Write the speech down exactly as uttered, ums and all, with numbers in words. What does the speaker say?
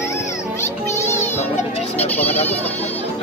Dapat chicks nga pa nga dagos.